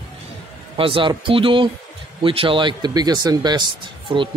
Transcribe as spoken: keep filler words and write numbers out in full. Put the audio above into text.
Pasar Pudu, which I like the biggest and best fruit.